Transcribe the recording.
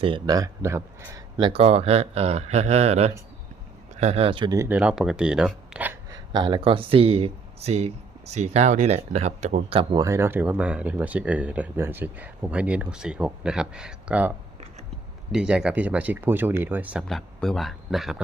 ษนะครับ แล้วก็5 55นะ55ชุดนี้ในรอบปกติเนาะ แล้วก็4 4 4 9นี่แหละนะครับ แต่ผมกลับหัวให้เนาะถือว่ามาในสมาชิกเออนะสมาชิกผมให้เน้น646นะครับ ก็ ดีใจกับพี่สมาชิกผู้โชคดีด้วยสำหรับเมื่อวานนะครับ